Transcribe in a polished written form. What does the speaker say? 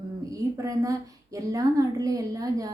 ഈ പറയുന്ന എല്ലാ നാട്ടിലെ എല്ലാ.